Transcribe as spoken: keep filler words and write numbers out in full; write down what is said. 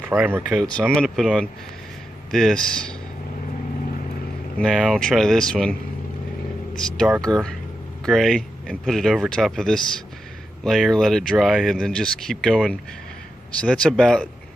Primer coat. So I'm gonna put on this now, try this one, it's darker gray, and put it over top of this layer, let it dry, and then just keep going. So that's about